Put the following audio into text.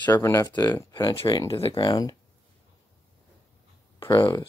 Sharp enough to penetrate into the ground. Pros.